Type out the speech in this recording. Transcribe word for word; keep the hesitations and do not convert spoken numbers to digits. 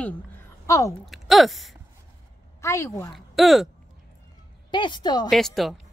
Ou. Œuf. Aigua. Œuf. Pesto. Pesto.